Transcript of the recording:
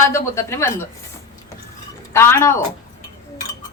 അത് മുത്തപ്പനും വന്നു. കാണാവോ?